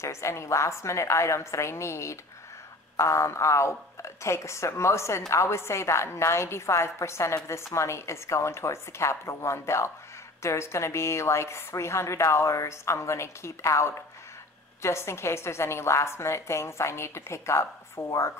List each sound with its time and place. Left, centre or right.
0.0 s a woman's voice: left